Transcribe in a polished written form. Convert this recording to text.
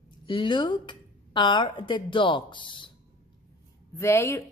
Look are the dogs. They're